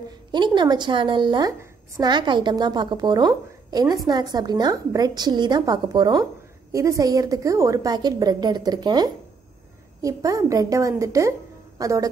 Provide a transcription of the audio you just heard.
இன்றைக்கி நம்ம சேனலில் ஸ்நாக் ஐட்டம் தான் பார்க்க போகிறோம். என்ன ஸ்நாக்ஸ் அப்படின்னா பிரெட் சில்லி தான் பார்க்க போகிறோம். இது செய்யறதுக்கு ஒரு பேக்கெட் பிரெட் எடுத்திருக்கேன். இப்போ பிரெட்டை வந்துட்டு அதோட